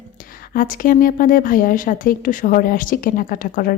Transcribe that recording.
আজকে আমি আপনাদের ভাইয়ার সাথে একটু শহরে আসছি কেনাকাটা করার।